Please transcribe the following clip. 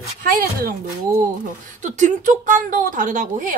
하이레드 정도. 또 등촉감도 다르다고 해요.